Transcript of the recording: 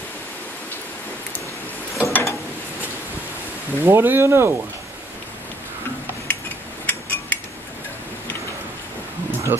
What do you know? Här.